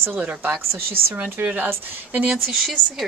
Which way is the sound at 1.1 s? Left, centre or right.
Right.